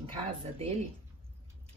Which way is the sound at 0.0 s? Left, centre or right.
Centre.